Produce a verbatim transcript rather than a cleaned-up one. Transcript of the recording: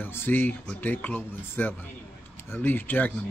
F C, but they close at seven. At least Jack in the